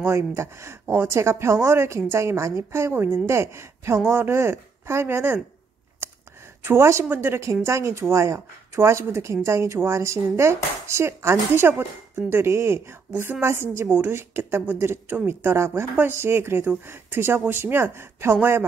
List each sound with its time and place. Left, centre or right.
0.0 s speech: right
6.0 s a sound: right
6.6 s speech: right